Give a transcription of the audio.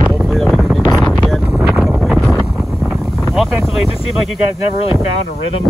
Hopefully that we can maybe see him again in a couple weeks. Offensively, it just seemed like you guys never really found a rhythm.